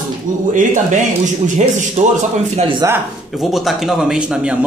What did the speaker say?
Ele também, os resistores, só para me finalizar, eu vou botar aqui novamente na minha mão.